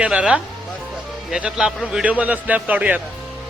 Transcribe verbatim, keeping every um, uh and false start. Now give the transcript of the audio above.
येणार हा. याच्यातला आपण व्हिडिओ मध्ये स्नॅप काढूयात.